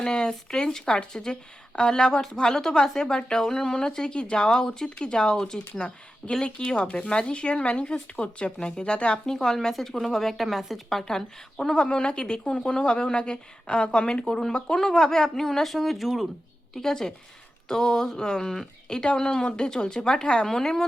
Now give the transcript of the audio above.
মানে স্ট্রেঞ্জ কাটছে যে লাভার্স ভালো তো বাসে, বাট ওনার মনে হচ্ছে কি যাওয়া উচিত কি যাওয়া উচিত না, গেলে কি হবে। ম্যাজিশিয়ান ম্যানিফেস্ট করছে আপনাকে, যাতে আপনি কল মেসেজ কোনোভাবে একটা মেসেজ পাঠান, কোনোভাবে ওনাকে দেখুন, কোনোভাবে ওনাকে কমেন্ট করুন, বা কোনোভাবে আপনি ওনার সঙ্গে জুড়ুন, ঠিক আছে? তো এটা ওনার মধ্যে চলছে, বাট হ্যাঁ মনের মধ্যে।